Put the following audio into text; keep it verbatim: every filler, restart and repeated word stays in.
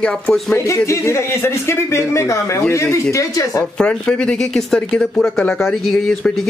आपको इसमें, ठीक है, एक एक चीज देखिए दिखाइए सर, इसके भी बैक में काम है और बिल्कुल, ये ये भी देखिए, स्टेच है सर। और फ्रंट पे भी देखिए किस तरीके से पूरा कलाकारी की गई है इस पे, ठीक